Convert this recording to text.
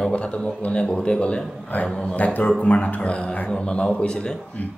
কথাটো মোক মানে বহুতেই ক'লে। আৰু মোৰ ডাক্তৰ কুমাৰ নাথৰ। হয়, মোৰ মামাও কৈছিলে।